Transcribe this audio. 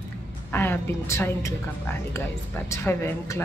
I have been trying to wake up early, guys, but 5 a.m. club.